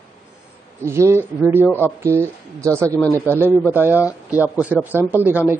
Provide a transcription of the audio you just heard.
ये वीडियो आपके, जैसा कि मैंने पहले भी बताया कि आपको सिर्फ सैंपल दिखाने।